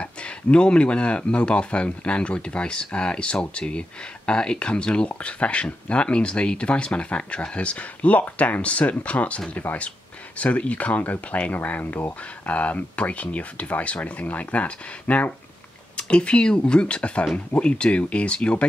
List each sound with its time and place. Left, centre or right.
0.0 s speech: left
12.4 s speech: left